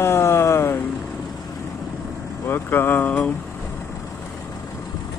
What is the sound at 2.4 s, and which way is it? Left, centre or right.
Speech, left.